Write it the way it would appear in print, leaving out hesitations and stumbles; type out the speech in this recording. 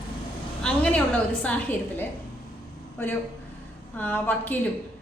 അങ്ങനെയുള്ള ഒരു സാഹചര്യത്തിൽ ഒരു വക്കീലും.